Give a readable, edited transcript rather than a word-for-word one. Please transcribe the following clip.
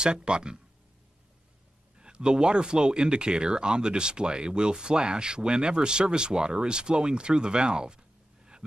Set button. The water flow indicator on the display will flash whenever service water is flowing through the valve.